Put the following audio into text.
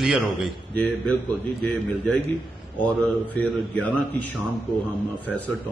Clear हो गई। ये बिल्कुल जी, ये मिल जाएगी। और फिर 11 की शाम को हम फैसल।